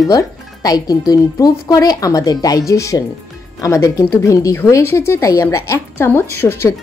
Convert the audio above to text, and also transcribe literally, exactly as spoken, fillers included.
Liver, তাই কিন্তু improve করে আমাদের ডাইজেশন। আমাদের কিন্তু ভেন্ডি হয়ে এসেছে, তাই আমরা এক চামচ সর্ষের।